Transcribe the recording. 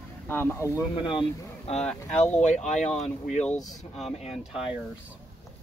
Aluminum alloy ion wheels and tires.